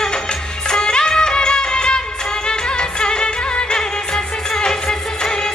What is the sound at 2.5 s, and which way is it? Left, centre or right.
Music, left.